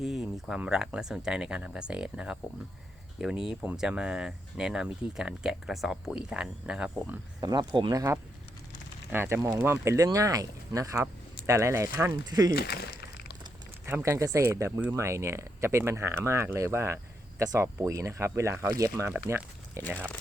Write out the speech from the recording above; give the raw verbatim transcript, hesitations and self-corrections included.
ที่มีความรักและสนใจในการทำเกษตรนะครับผม เดี๋ยวนี้ผมจะมาแนะนำวิธีการแกะกระสอบปุ๋ยกันนะครับผมสำหรับผมนะครับ อาจจะมองว่ามันเป็นเรื่องง่ายนะครับ แต่หลาย ๆ ท่านที่ ทำการเกษตรแบบมือใหม่เนี่ยจะเป็นปัญหามากเลยว่ากระสอบปุ๋ยนะครับ เวลาเขาเย็บมาแบบเนี้ยเห็นไหมครับ